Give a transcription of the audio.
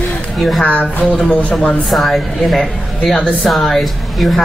You have Voldemort on one side, you know, the other side you have.